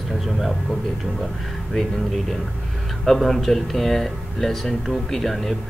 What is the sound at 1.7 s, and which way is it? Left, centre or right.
Speech, centre.